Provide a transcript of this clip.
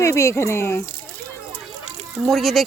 Baby এখানে মুরগি।